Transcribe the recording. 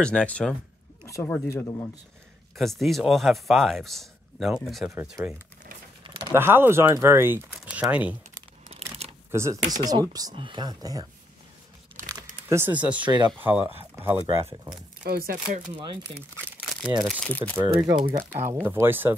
Next to them. So far, these are the ones. Because these all have fives. No, except for three. The holos aren't very shiny. Because this is, oops, god damn. This is a straight up holographic one. Oh, it's that parrot from Lion King. Yeah, that stupid bird. There you go. We got owl. The voice of